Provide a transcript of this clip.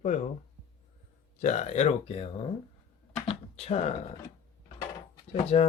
예뻐요. 자, 열어볼게요. 차, 짜잔.